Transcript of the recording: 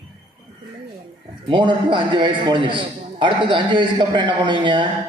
3 to 5 வயசு முடிஞ்சிருச்சு. அடுத்தது 5 வயசுக்கு அப்புறம் என்ன பண்ணுவீங்க?